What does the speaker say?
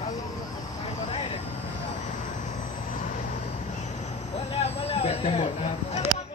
แบตจะหมดนะครับ